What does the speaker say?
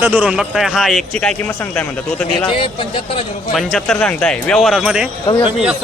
तर धरून बघताय, हा एकची काय किंमत सांगताय म्हणता? तो तर दिला. 75,000 रुपये. 75 सांगताय. व्यवहारामध्ये? कमी.